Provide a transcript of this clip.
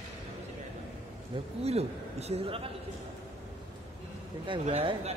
Lah kuwi lho, isih sing kae wae.